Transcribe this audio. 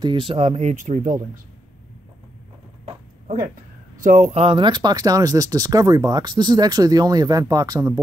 These age 3 buildings. Okay, so the next box down is this discovery box. This is actually the only event box on the